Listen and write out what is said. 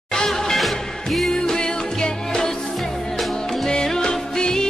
You will get a sentimental feeling.